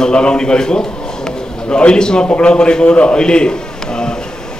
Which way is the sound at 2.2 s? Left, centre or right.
Left.